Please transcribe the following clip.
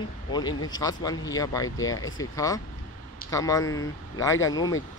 Und in den Straßenbahnen hier bei der SWK kann man leider nur mit